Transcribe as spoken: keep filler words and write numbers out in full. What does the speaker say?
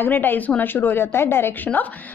Magnetise होना शुरू हो जाता है डायरेक्शन ऑफ।